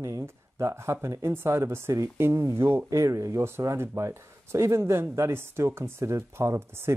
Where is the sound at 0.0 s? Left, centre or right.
Right.